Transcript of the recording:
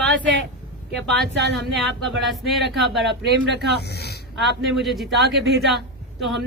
है कि 5 साल हमने आपका बड़ा स्नेह रखा, बड़ा प्रेम रखा, आपने मुझे जिता के भेजा, तो हम।